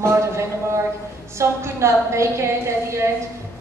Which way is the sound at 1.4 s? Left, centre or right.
Right.